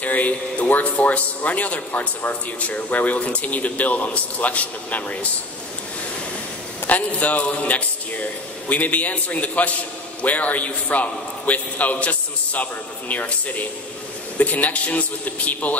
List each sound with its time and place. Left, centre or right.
0.0 s speech: left
6.9 s speech: left